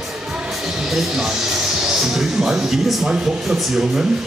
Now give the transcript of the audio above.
Zum dritten Mal. Zum dritten Mal, jedes Mal Top-Platzierungen.